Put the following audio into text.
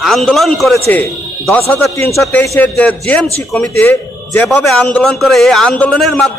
আন্দোলন করেছে, 10,323-এর যে জিএমসি কমিটি যেভাবে আন্দোলন করে, এই আন্দোলনের মাধ্যমে।